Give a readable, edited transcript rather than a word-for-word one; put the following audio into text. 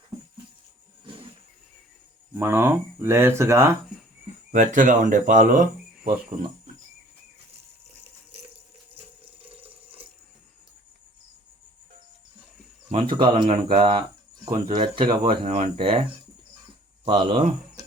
మనం లేసుగా వెచ్చగా ఉండే పాలు పోసుకుందాం. మంచు కాలం కనుక కొంచెం వెచ్చగా పోసినామంటే పాలు.